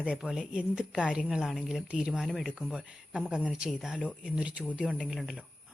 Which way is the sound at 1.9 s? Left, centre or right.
Centre.